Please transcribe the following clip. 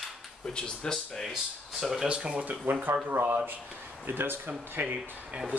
which is this space. So it does come with a one-car garage. It does come taped, and this